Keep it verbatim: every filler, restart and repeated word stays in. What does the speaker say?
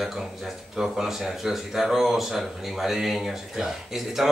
Ya, con- ya todos conocen a Alfredo Zitarrosa, los Olimareños. Claro. Es- está